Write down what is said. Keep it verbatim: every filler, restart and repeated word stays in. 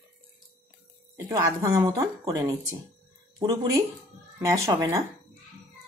একটু আধ ভাঙা মতন করে নিচ্ছি, পুরোপুরি ম্যাশ হবে না।